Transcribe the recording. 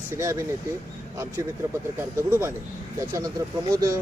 सिने अभिनेते आमचे मित्र पत्रकार दगडू माने, त्याच्यानंतर प्रमोद.